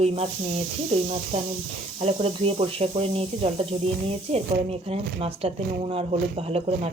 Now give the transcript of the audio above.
রুই মাছ নিয়েছি। রুই মাছটা আমি ভালো করে ধুয়ে পরিষ্কার করে নিয়েছি, জলটা ঝরিয়ে নিয়েছি। এরপর আমি এখানে মাছটাতে নুন আর হলুদ ভালো করে।